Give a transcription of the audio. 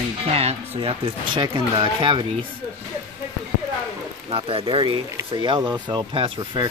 You can't, so you have to check in the cavities. Not that dirty. It's a yellow, so it'll pass for fair.